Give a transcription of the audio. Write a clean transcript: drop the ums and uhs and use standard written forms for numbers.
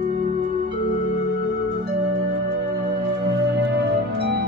(no speech)